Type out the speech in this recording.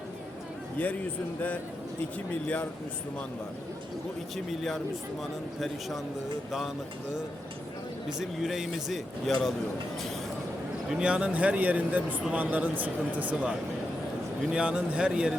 Yeryüzünde 2 milyar Müslüman var. Bu 2 milyar Müslümanın perişanlığı, dağınıklığı bizim yüreğimizi yaralıyor. Dünyanın her yerinde Müslümanların sıkıntısı var. Dünyanın her yerinde.